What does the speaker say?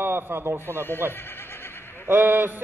Enfin, dans le fond d'un bon bref.